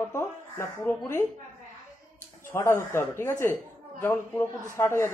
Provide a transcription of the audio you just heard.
কত না পুরোপুরি 6টা ধরতে হবে, ঠিক আছে? যখন পুরোপুরি 60 হয়ে যাচ্ছে।